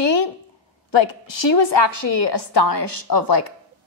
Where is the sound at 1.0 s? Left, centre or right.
Left.